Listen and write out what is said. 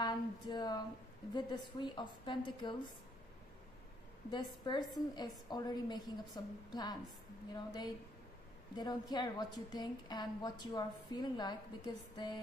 And with the Three of Pentacles, this person is already making up some plans. You know, they don't care what you think and what you are feeling like, because they